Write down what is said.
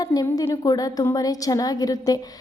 ನೆಮ್ಮದಿನೂ ಕೂಡ ತುಂಬಾ ಚೆನ್ನಾಗಿರುತ್ತೆ.